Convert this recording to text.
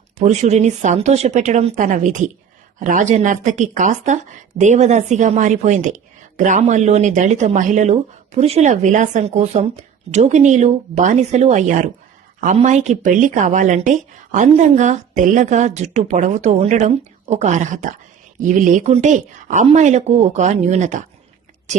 పురుషుడిని సంతోషపెట్టడం తన విధి. రాజనర్తకి కాస్త దేవదాసిగా మారిపోయింది. గ్రామాల్లోని దళిత మహిళలు పురుషుల విలాసం కోసం జోగినీలు, బానిసలు అయ్యారు. అమ్మాయికి పెళ్లి కావాలంటే అందంగా, తెల్లగా, జుట్టు పొడవుతో ఉండడం ఒక అర్హత. ఇవి లేకుంటే అమ్మాయిలకు ఒక న్యూనత.